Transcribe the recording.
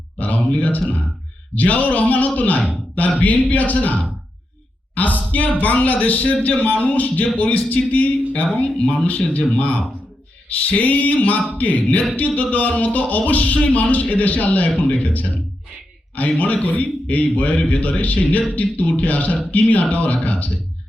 তার আওয়ামী লীগ আছে না, জিয়াউর রহমানও তো নাই, তার বিএনপি আছে না। আজকের বাংলাদেশের যে মানুষ, যে পরিস্থিতি এবং মানুষের যে মাপ, সেই মাপকে নেতৃত্ব দেওয়ার মতো অবশ্যই মানুষ এদেশে আল্লাহ এখন রেখেছেন। আমি মনে করি এই বইয়ের ভেতরে সেই নেতৃত্ব উঠে আসার কিমিয়াটাও রাখা আছে।